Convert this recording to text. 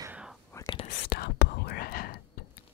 We're gonna stop while we're ahead.